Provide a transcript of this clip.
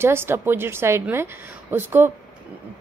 Just opposite side में उसको।